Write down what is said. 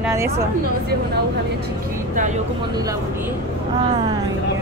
Nada de eso. No, si es una aguja bien chiquita, yo como ni la abrí. Ay.